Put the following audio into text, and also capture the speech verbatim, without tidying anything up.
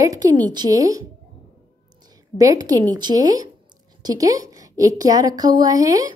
Bed के नीचे, bed के नीचे, ठीक है, एक क्या रखा हुआ है?